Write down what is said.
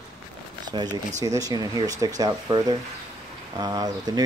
So as you can see, this unit here sticks out further. With the new